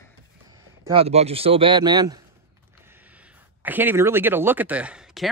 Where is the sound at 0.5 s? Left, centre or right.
Centre.